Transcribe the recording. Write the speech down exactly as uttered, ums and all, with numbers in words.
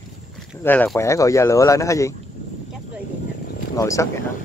Đây là khỏe rồi, giờ lựa lên đó hả gì? Ngồi sất vậy hả?